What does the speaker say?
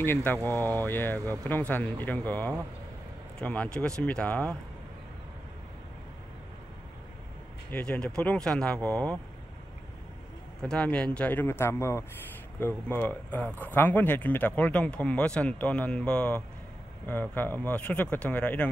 생긴다고, 예, 그 부동산 이런 거 좀 안 찍었습니다. 예, 이제 부동산하고 그 다음에 이제 이런 거 다 광고는 해줍니다. 골동품 머선 또는 수석 같은 거라 이런.